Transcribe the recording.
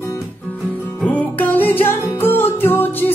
उकाली झ्याङको त्यो।